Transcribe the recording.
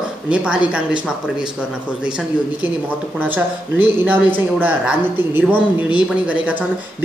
नेपाली काङ्ग्रेसमा प्रवेश गर्न खोज्दैछन्। यो निकै नै महत्त्वपूर्ण छ। यिनीहरूले चाहिँ एउटा राजनीतिक निर्मम निर्णय पनि गरेका छन्।